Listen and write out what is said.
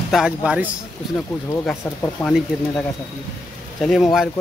तो आज बारिश कुछ ना कुछ होगा, सर पर पानी गिरने लगा साथियों। चलिए मोबाइल को।